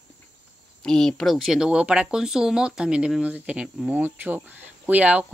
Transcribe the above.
Produciendo huevo para consumo, también debemos de tener mucho cuidado.